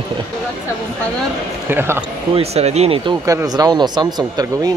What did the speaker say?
Drugače se bom pa drl. Ja. Tu v sredini, tu kar zravno Samsung trgovina.